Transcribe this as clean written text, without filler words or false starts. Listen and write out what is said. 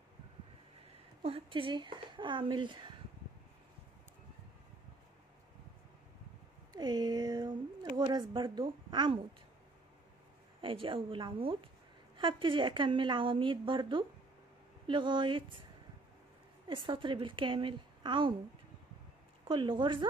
وهبتدي اعمل غرز برضو عمود. ادي أول عمود. هبتدي أكمل عواميد برضو لغاية السطر بالكامل عمود، كل غرزة.